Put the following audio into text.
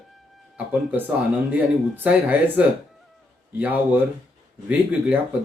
आपण कसं आनंदी आणि उत्साही राहायचं यावर वेगवेगळ्या.